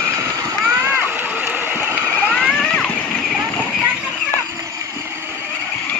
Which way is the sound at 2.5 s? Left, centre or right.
Centre.